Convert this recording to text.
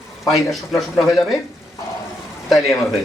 পানিটা শুকনো শুকনো হয়ে যাবে, তাইলে আমার হয়ে।